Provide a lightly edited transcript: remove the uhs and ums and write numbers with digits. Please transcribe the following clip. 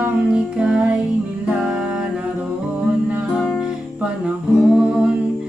Ika'y nilalaro ng panahon.